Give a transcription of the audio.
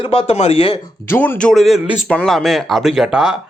எதிர்பார்த்த மாதிரியே June ஜூலைலே release பண்ணலாமே அப்படின்னு கேட்டால்,